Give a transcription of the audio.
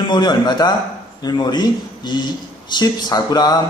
1몰이 얼마다? 1몰이 24g.